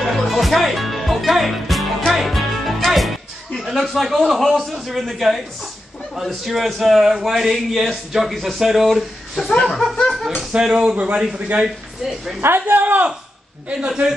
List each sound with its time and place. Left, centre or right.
0.0 s a man's voice: centre
12.4 s a woman's voice: right